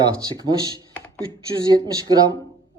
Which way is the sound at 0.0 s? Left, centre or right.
Centre.